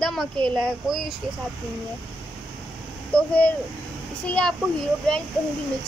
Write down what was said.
एकदम अकेला है, कोई इसके साथ नहीं है। तो फिर इसीलिए आपको हीरो ब्रांड कहीं भी मिल।